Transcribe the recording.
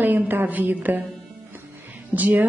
Lenta a vida.